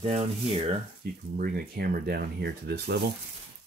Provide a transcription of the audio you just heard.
Down here, if you can bring the camera down here to this level.